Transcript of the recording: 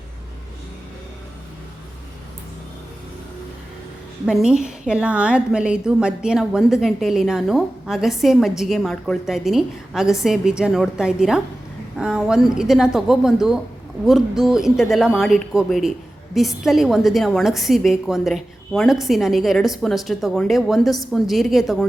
ಬನ್ನಿ, ಎಲ್ಲ ಆದಮೇಲೆ ಇದು ಮಧ್ಯಾಹ್ನ 1 ಗಂಟೆಯಲ್ಲಿ ನಾನು ಅಗಸೆ ಮಜ್ಜಿಗೆ ಮಾಡ್ಕೊಳ್ತಾ ಇದ್ದೀನಿ. ಅಗಸೆ ಬೀಜ ನೋಡ್ತಾ ಇದ್ದೀರಾ. ಇದನ್ನು ತೊಗೊಬಂದು ಹುರ್ದು ಇಂಥದ್ದೆಲ್ಲ ಮಾಡಿಟ್ಕೋಬೇಡಿ. ಬಿಸಿಲಲ್ಲಿ ಒಂದು ದಿನ ಒಣಗಿಸಿ ಬೇಕು ಅಂದರೆ ಒಣಗಿಸಿ. ನಾನೀಗ 2 ಸ್ಪೂನಷ್ಟು ತೊಗೊಂಡೆ, 1 ಸ್ಪೂನ್ ಜೀರಿಗೆ ತೊಗೊಂಡೆ.